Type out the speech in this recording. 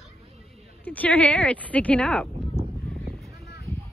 Get your hair, it's sticking up.